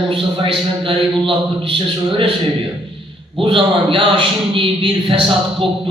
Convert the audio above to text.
Mustafa İsmet Garibullah Kuddise öyle söylüyor. Bu zaman ya şimdi bir fesat koptu.